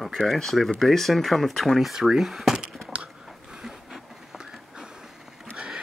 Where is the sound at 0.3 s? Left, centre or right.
Centre.